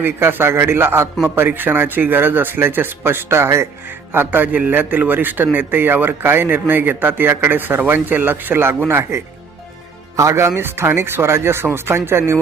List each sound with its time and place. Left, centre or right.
0.0 s a man's voice: right
4.1 s a man's voice: right